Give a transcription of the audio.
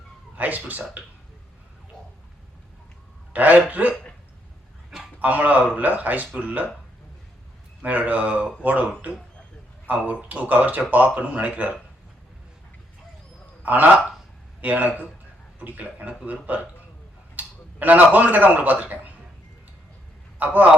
High speed shot. Director Amala அவர்களை high ஸ்பீடில் மேலே ஓட விட்டு அவங்க ஒரு கவர்ச்சியை பார்க்கணும்னு நினைக்கிறாரு. ஆனால் எனக்கு பிடிக்கல, எனக்கு வெறுப்பாக இருக்குது. ஏன்னா நான் ஹோம்லுக்கே தான் உங்களை பார்த்துருக்கேன். அப்போ.